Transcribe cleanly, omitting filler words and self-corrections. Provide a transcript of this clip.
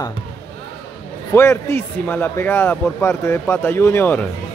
Fuertísima la pegada por parte de Pata Junior.